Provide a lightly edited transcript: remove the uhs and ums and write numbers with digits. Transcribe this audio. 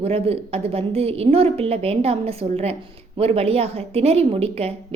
உறவு அது வந்து இன்னொரு பிள்ளை வேண்டாம்னு சொல்கிறேன். ஒரு வழியாக திணறி முடிக்க.